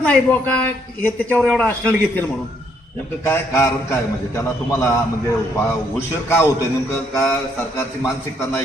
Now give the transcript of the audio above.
नाही बुवा का हे त्याच्यावर एवढा स्टंट घेतील म्हणून. नेमकं काय कारण काय, म्हणजे त्याला तुम्हाला म्हणजे उशीर का होतोय नेमकं? का सरकारची मानसिकता नाही?